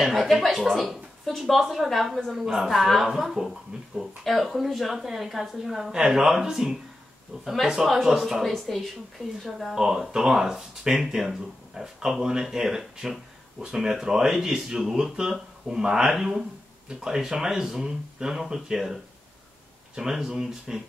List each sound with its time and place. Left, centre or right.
0.0 s speech: centre
1.2 s speech: centre
2.4 s speech: centre
9.8 s speech: centre
20.0 s speech: centre